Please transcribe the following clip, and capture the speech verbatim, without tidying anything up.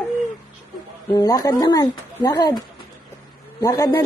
Lakad naman. Lakad. Lakad na.